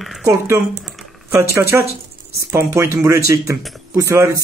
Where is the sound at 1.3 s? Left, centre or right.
Right.